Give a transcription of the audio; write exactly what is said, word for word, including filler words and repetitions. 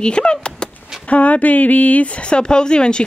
Come on. Hi, babies. So Posy, when she